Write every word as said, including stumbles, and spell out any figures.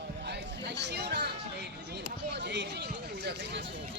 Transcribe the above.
아니, 시우랑.